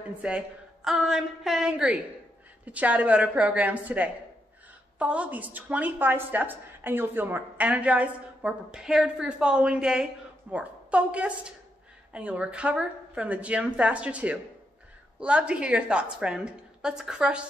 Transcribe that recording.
And say, I'm hangry, to chat about our programs today. Follow these 25 steps and you'll feel more energized, more prepared for your following day, more focused, and you'll recover from the gym faster too. Love to hear your thoughts, friend. Let's crush